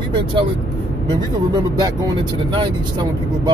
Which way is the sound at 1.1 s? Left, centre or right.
Centre.